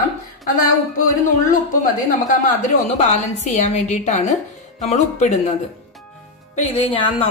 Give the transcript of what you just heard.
അത് ആ ഉപ്പ് ഒരു നുള്ളുപ്പ് മതി, നമുക്ക് ആ മധുരം ഒന്ന് ബാലൻസ് ചെയ്യാൻ വേണ്ടിയിട്ടാണ് നമ്മൾ ഉപ്പിടുന്നത്. അപ്പൊ ഇത് ഞാൻ